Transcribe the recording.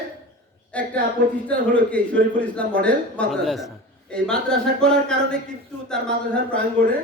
একটা প্রতিষ্ঠান হলো কি শরীফুল ইসলাম মডেল মাদ্রাসা। এই মাদ্রাসা করার কারণে কিন্তু তার মাদ্রাসার প্রাঙ্গণে।